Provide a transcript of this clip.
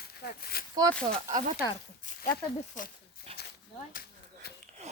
Так, фото, аватарку. Я тобі фото. Давай.